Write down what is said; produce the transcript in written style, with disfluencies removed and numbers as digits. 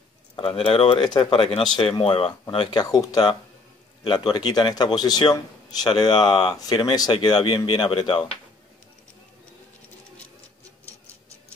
Arandela Grover, esta es para que no se mueva. Una vez que ajusta la tuerquita en esta posición, ya le da firmeza y queda bien, bien apretado.